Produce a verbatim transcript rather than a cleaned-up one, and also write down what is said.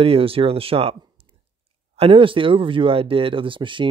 Videos here on the shop. I noticed the overview I did of this machine.